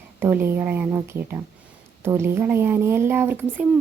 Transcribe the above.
തൊലി കളയാൻ നോക്കിയിട്ടോ. തൊലി കളയാൻ എല്ലാവർക്കും.